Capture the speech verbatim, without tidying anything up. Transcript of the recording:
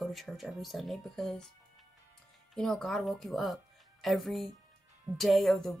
Go to church every Sunday because, you know, God woke you up every day of the